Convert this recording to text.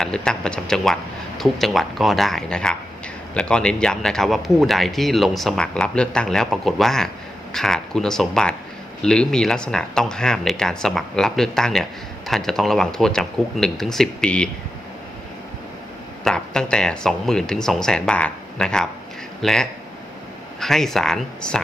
เลือกตั้งประจำจังหวัดทุกจังหวัดก็ได้นะครับ แล้วก็เน้นย้ำนะครับว่าผู้ใดที่ลงสมัครรับเลือกตั้งแล้วปรากฏว่าขาดคุณสมบัติ หรือมีลักษณะต้องห้ามในการสมัครรับเลือกตั้งเนี่ยท่านจะต้องระวังโทษจำคุก 1-10 ปี ปรับตั้งแต่ 20,000 ถึง 200,000 บาทนะครับ และ ให้ศาลสั่ง